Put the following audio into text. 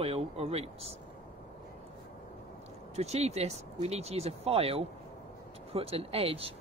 Soil or roots. To achieve this, we need to use a file to put an edge